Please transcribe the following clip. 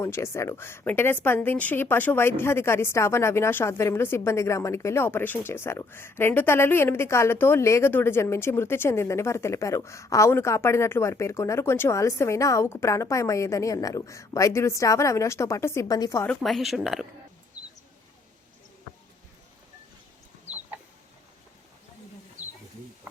Phone చేశాడు. వెంటనే స్పందించి పశు వైద్యాధికారి శ్రావణ్ అవినాష్ ఆధ్వర్యంలో సిబ్బంది గ్రామానికి వెళ్లి ఆపరేషన్ చేశారు. 2 తలలు 8 కాళ్లతో లేగదూడ జన్మించి మృతి చెందిందని వారు తెలిపారు. ఆవును కాపాడినట్లు వారు పేర్కొన్నారు. కొంచెం ఆలస్యమైనా ఆవుకు ప్రాణాపాయం అయ్యేదని అన్నారు. వైద్యులు శ్రావణ్, అవినాష్తో పాటు సిబ్బంది ఫారూక్, మహేష్ ఉన్నారు.